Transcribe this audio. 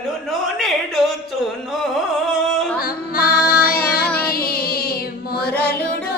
నిడుచును. అమ్మాయని మొరలుడు.